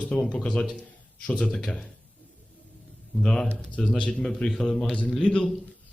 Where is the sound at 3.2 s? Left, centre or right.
Centre.